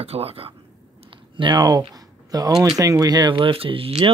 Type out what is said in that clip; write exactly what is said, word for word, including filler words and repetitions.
Now, the only thing we have left is yellow.